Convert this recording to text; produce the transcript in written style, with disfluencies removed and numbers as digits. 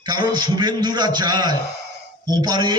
কারণ শুভেন্দুরা চায় ওপারে।